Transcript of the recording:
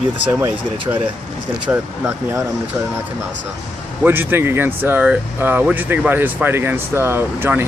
Be the same way. He's gonna try to knock me out. I'm gonna try to knock him out. So, What'd you think against? What'd you think about his fight against Johnny?